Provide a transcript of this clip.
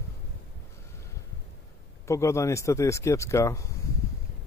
Pogoda niestety jest kiepska.